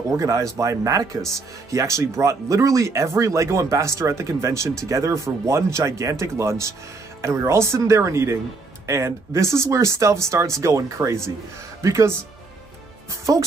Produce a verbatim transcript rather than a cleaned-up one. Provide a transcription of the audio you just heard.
Organized by Matticus. He actually brought literally every LEGO ambassador at the convention together for one gigantic lunch, and we were all sitting there and eating, and this is where stuff starts going crazy, because folks